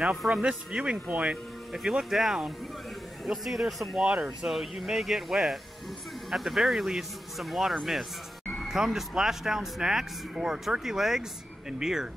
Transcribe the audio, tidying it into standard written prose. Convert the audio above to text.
Now from this viewing point, if you look down, you'll see there's some water, so you may get wet. At the very least, some water mist. Come to Splashdown Snacks for turkey legs and beer.